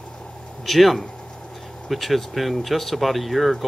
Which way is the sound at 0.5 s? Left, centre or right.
Centre.